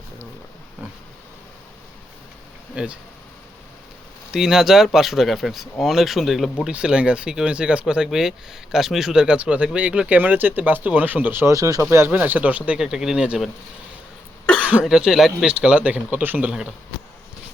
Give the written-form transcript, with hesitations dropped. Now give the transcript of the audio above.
হ্যাঁ, এই যে 3500 টাকা ফ্রেন্ডস, অনেক সুন্দর। এগুলো বুটিক্সের লেহেঙ্গা, সিকোয়েন্সের কাজ করা থাকবে, কাশ্মীরি সুতার কাজ করা থাকবে। এগুলো ক্যামেরার চাইতে বাস্তব অনেক সুন্দর। সরাসরি শপে আসবেন, এসে 10টা থেকে একটা কিনে নিয়ে যাবেন। এটা হচ্ছে light paste colour, দেখেন কত সুন্দর লেহেঙ্গাটা।